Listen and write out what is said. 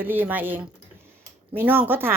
รี่มาเอง มีน้องเขาถาม